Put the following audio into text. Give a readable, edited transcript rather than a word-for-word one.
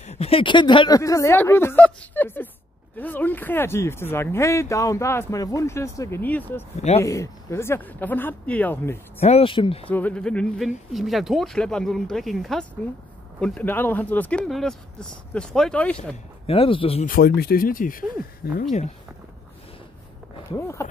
Ihr könnt halt eure Leergut Das ist unkreativ zu sagen, hey, da und da ist meine Wunschliste, genießt es. Ja. Nee, das ist ja, davon habt ihr ja auch nichts. Ja, das stimmt. So, wenn ich mich dann totschleppe an so einem dreckigen Kasten und in der anderen Hand so das Gimbal, das freut euch dann. Ja, das freut mich definitiv. Ja. So, habt